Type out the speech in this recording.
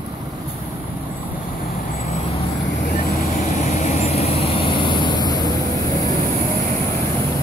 (no speech)